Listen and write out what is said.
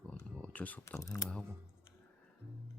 그건 뭐 어쩔 수 없다고 생각하고.